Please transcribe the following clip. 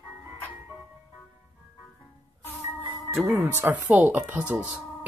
The rooms are full of puzzles.